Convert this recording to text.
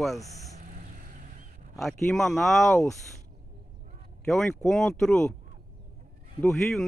Aqui em Manaus, que é o encontro do Rio.